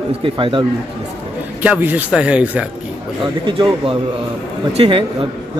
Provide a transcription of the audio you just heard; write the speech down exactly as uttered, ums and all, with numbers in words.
इसके फ़ायदा भी ले सकते हैं। क्या विशेषता है इस ऐप की? मतलब देखिए, जो बच्चे हैं।